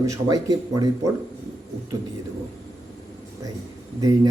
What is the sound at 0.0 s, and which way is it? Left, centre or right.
A man's voice, centre.